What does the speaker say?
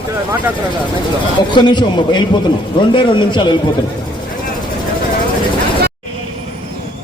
ఒక్క నిమిషం వెళ్ళిపోతున్నాం, 2 నిమిషాలు వెళ్ళిపోతున్నాం.